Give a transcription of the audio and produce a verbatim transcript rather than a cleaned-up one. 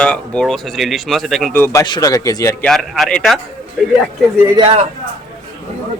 বড় সাইজের ইলিশ মাছ, এটা কিন্তু বাইশশো টাকা কেজি আর কি। আর আর এটা? এটা এক কেজি, এটা।